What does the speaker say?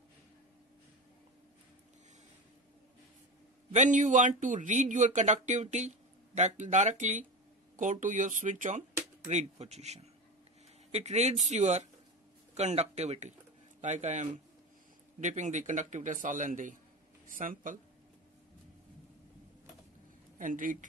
When you want to read your conductivity, directly go to your switch on read position. It reads your conductivity. Like I am dipping the conductivity cell in the sample and read.